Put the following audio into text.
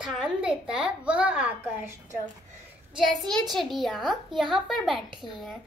स्थान देता है वह आकाश द्रव। जैसे ये चिड़िया यहाँ पर बैठी हैं।